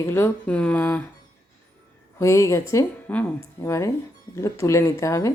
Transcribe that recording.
এগুলো হয়েই গেছে। এবারে এগুলো তুলে নিতে হবে।